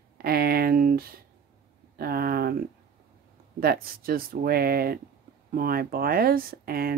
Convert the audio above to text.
And that's just where my buyers and